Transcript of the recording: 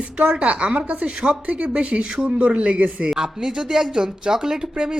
স্টলটা আমার কাছে সব থেকে বেশি সুন্দর লেগেছে। আপনি যদি একজন চকলেট প্রেমী